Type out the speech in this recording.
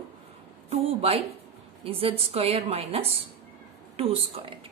2 by z square minus 2 square.